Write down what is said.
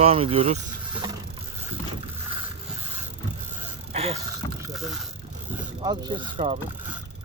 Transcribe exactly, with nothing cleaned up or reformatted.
Devam ediyoruz. Biraz şey yapalım. Az bir şey sık abi.